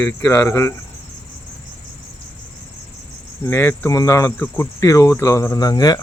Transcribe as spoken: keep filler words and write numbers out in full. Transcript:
இருக்கிறார்கள். நேற்று முந்தானத்து குட்டி ரூபத்தில் வந்திருந்தாங்க.